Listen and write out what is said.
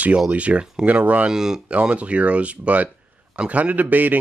See all these here. I'm going to run Elemental Heroes, but I'm kind of debating.